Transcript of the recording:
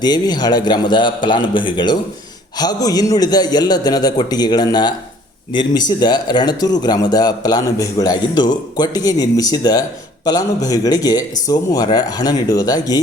ದೇವಿಹಾಳ ಗ್ರಾಮದ ಫಲಾನುಭವಿಗಳು ಹಾಗೂ ಇನ್ನುಳಿದ ಎಲ್ಲ ದನದ ಕೊಟ್ಟಿಗೆಗಳನ್ನು ನಿರ್ಮಿಸಿದ ರಣತೂರು ಗ್ರಾಮದ ಫಲಾನುಭವಿಗಳಾಗಿದ್ದು, ಕೊಟ್ಟಿಗೆ ನಿರ್ಮಿಸಿದ ಫಲಾನುಭವಿಗಳಿಗೆ ಸೋಮವಾರ ಹಣ ನೀಡುವುದಾಗಿ.